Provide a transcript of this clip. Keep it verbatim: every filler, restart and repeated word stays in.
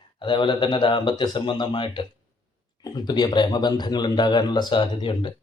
അതേപോലെ തന്നെ ദാമ്പത്യ സംബന്ധമായിട്ട് പുതിയ പ്രേമബന്ധങ്ങൾ ഉണ്ടാകാനുള്ള സാധ്യതയുണ്ട്.